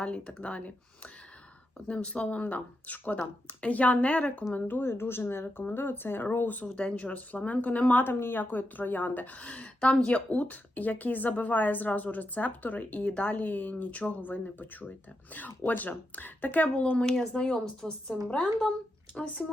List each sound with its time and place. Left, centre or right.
0.0 s speech: left
4.8 s speech: left
5.7 s speech: left
6.4 s a woman's voice: left
6.7 s speech: left
8.1 s a woman's voice: left
17.3 s speech: left